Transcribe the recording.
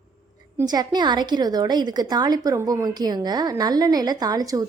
இந்த சட்னி அரைக்கிறதோட இதுக்கு தாளிப்பு ரொம்ப முக்கியங்க. நல்லெண்ணெயில் தாளித்து.